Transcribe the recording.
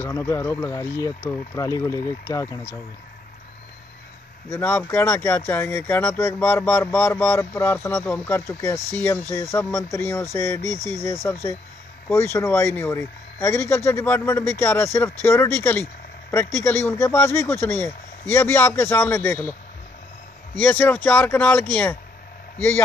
किसानों पे आरोप लगा रही है, तो पराली को लेकर क्या कहना चाहोगे? जनाब कहना क्या चाहेंगे, कहना तो एक बार बार बार बार प्रार्थना तो हम कर चुके हैं, सीएम से, सब मंत्रियों से, डीसी से, सबसे, कोई सुनवाई नहीं हो रही। एग्रीकल्चर डिपार्टमेंट भी क्या रहा है, सिर्फ थियोरेटिकली, प्रैक्टिकली उनके पास भी कुछ नहीं है। ये अभी आपके सामने देख लो, ये सिर्फ 4 कनाल की हैं, ये।